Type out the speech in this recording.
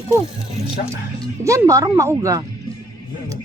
Ko. Diyan ba, arang mauga?